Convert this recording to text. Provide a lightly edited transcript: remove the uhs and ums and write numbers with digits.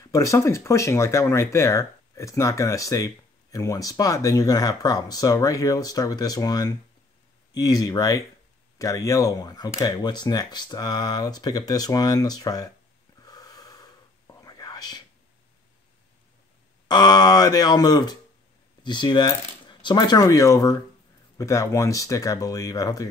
But if something's pushing, like that one right there, it's not going to stay in one spot, then you're going to have problems. So right here, let's start with this one. Easy, right? Got a yellow one. Okay, what's next? Let's pick up this one. Let's try it. Oh my gosh. Ah, they all moved. Did you see that? So my turn will be over with that one stick, I believe. I don't think